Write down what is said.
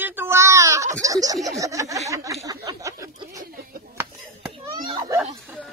Toi.